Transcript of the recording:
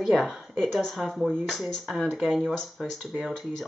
Yeah, it does have more uses, and again, you are supposed to be able to use it.